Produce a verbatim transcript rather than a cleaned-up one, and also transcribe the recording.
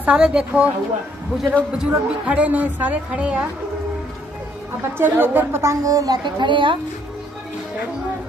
सारे देखो, बुजुर्ग बुजुर्ग भी खड़े ने, सारे खड़े आ। आ बच्चे भी इधर पतंग लेके खड़े आ।